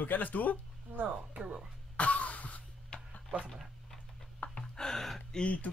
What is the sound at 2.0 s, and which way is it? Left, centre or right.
Throat clearing, left.